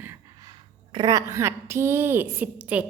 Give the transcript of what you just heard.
รหัสที่ 17